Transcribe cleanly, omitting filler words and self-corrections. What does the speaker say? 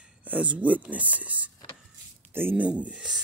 As witnesses, they know this.